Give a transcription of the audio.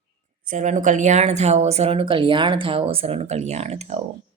સર્વનું કલ્યાણ થાઓ, સર્વનું કલ્યાણ થાઓ, સર્વનું કલ્યાણ થાઓ.